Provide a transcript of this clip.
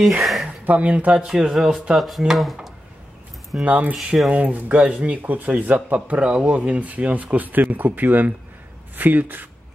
Pamiętacie, że ostatnio nam się w gaźniku coś zapaprało, więc w związku z tym kupiłem filtr.